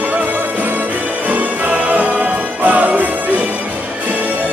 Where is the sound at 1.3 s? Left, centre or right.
Right.